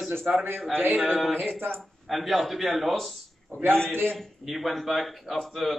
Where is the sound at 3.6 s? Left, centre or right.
Right.